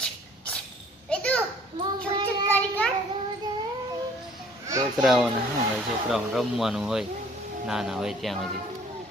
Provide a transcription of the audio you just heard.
છોકરાઓને શું હોય, છોકરાઓને રમવાનું હોય, નાના હોય ત્યાં સુધી.